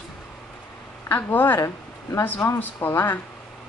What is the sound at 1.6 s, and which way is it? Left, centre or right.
Speech, left.